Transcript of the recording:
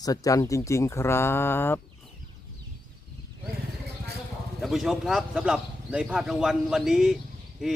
ศจรรย์จริง ๆ ครับ ท่านผู้ชมครับสำหรับในภาคกลางวันวันนี้ที่